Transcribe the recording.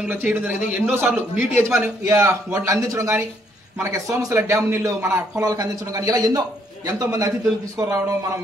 చేయడం జరిగింది. ఎన్నోసార్లు నీటి యజమాని వాటిని అందించడం కానీ, మనకి సోమశిల డ్యామ్ నీళ్లు మన పొలాలకు అందించడం కానీ, ఇలా ఎంతో మంది అతిథులు తీసుకురావడం, మనం.